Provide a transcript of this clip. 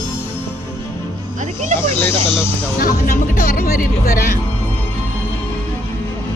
நம்ம கிட்ட வர்ற மாதிரி இருக்கு பாரு.